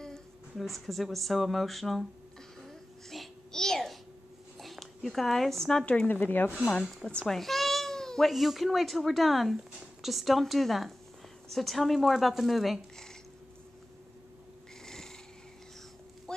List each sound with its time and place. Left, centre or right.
0.6 s speech: centre
2.6 s music: centre
4.6 s speech: centre
6.0 s speech: left
7.2 s babbling: centre
8.3 s speech: centre
14.9 s cat: centre
16.3 s a sound: centre